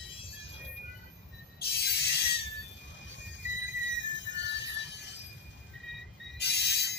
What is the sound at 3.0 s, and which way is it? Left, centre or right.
Music, left.